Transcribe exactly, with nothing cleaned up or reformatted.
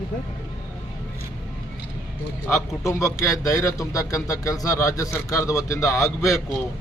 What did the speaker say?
ಆ ಕುಟುಂಬಕ್ಕೆ ಧೈರ್ಯ ತುಂಬತಕ್ಕಂಥ ಕೆಲಸ ರಾಜ್ಯ ಸರ್ಕಾರದ ವತಿಯಿಂದ ಆಗಬೇಕು.